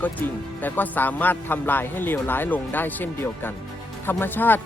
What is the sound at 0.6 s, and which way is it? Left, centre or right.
A man's voice, centre.